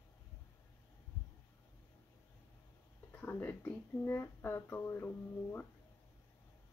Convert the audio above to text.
To kind of deepen that up a little more.